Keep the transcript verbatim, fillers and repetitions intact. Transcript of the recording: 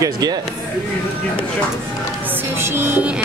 You guys get? Sushi.